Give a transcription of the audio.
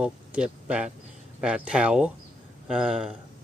6 7 8 8 แถว